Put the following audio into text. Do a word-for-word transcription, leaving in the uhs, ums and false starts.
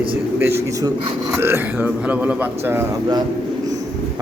বেশ কিছু ভালো ভালো বাচ্চা আমরা।